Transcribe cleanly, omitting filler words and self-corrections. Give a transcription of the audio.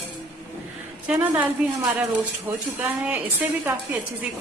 चना दाल भी हमारा रोस्ट हो चुका है, इसे भी काफी अच्छे से।